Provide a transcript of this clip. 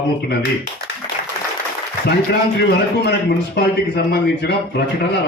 రాబోతున్నది. సంక్రాంతి వరకు మనకు మున్సిపాలిటీకి సంబంధించిన ప్రకటన.